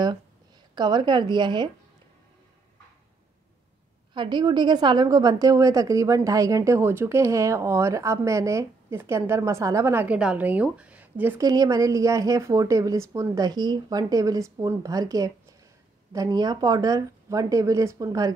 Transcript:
Cover कर दिया है। हड्डी गुड्डी के सालन को बनते हुए तकरीबन 2.5 घंटे हो चुके हैं और अब मैंने इसके अंदर मसाला बना के डाल रही हूँ, जिसके लिए मैंने लिया है 4 टेबल स्पून दही, 1 टेबल स्पून भर के धनिया powder, 1 table spoon भर।